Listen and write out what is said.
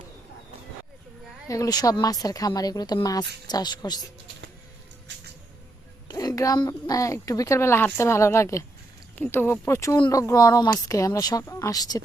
এগুলো সব মাছের খামার, এগুলোতে মাছ চাষ করছে। গ্রাম একটু বিকেলবেলা হাঁটতে ভালো লাগে, কিন্তু প্রচণ্ড গরম আজকে। আমরা সব আসছি।